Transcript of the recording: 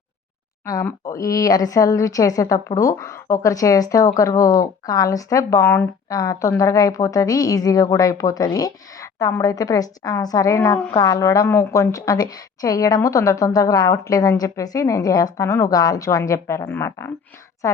ఈ అరిసెలు చేసేటప్పుడు ఒకరు చేస్తే ఒకరు కాలుస్తే తొందరగా అయిపోతుంది, ఈజీగా కూడా అయిపోతుంది. తమ్ముడైతే సరే నాకు కాలవడము కొంచెం అదే చేయడము తొందర తొందరగా రావట్లేదు అని చెప్పేసి నేను చేస్తాను, నువ్వు కాల్చు అని చెప్పారనమాట. సరే.